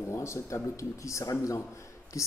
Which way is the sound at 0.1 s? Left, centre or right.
Left.